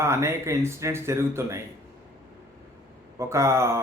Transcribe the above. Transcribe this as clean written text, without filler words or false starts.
అనేక ఇన్సిడెంట్స్ జరుగుతున్నాయి. ఒక